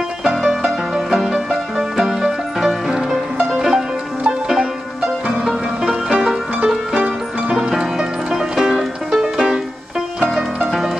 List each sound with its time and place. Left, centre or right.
0.2 s music: centre
6.0 s music: centre
7.7 s music: centre